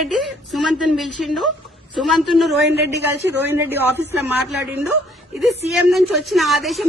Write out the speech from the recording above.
రెడ్డి సుమంత్ని పిలిచిండు, సుమంత్ను రోహిన్ రెడ్డి కలిసి రోహిన్ రెడ్డి ఆఫీస్ లో మాట్లాడిండు. ఇది సీఎం నుంచి వచ్చిన ఆదేశం.